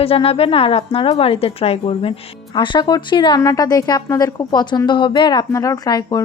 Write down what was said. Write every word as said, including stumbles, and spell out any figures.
জানাবেন, আর আপনারাও বাড়িতে ট্রাই করবেন। আশা করছি রান্নাটা দেখে আপনাদের খুব পছন্দ হবে আর আপনারাও ট্রাই করবেন।